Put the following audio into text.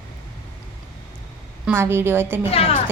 మా వీడియో అయితే మీకు నచ్చితే.